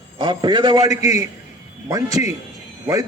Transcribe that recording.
ఆ పేదవాడికి మంచి వైద్య.